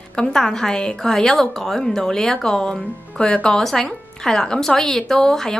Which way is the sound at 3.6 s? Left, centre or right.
Centre.